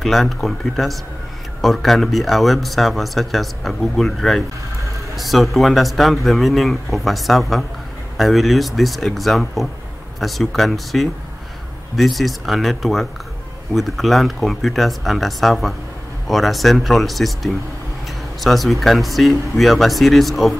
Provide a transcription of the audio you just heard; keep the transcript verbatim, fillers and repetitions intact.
Client computers, or can be a web server such as a Google Drive. So to understand the meaning of a server, I will use this example. As you can see, this is a network with client computers and a server or a central system. So as we can see, we have a series of